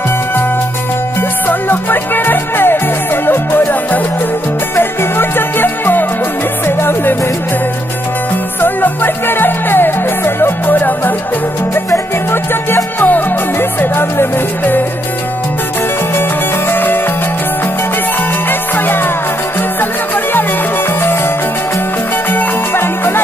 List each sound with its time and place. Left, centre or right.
1.5 s music: left
8.5 s music: left
11.7 s music: left
13.0 s music: left
16.2 s music: left
18.5 s music: left
21.0 s music: left
22.3 s music: left